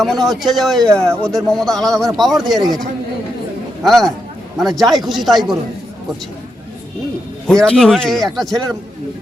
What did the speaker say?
মনে হচ্ছে যে ওই ওদের মমতা আলাদা করে পাওয়ার দিয়ে রেখেছে। হ্যাঁ, মানে যাই খুশি তাই করছে। এরা তো কি হয়েছিল? এই একটা ছেলের।